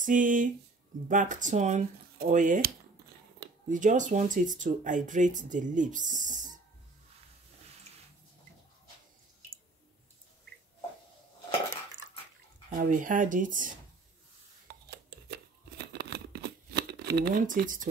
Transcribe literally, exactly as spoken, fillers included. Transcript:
Sea buckthorn oil. We just want it to hydrate the lips. And we add it. We want it to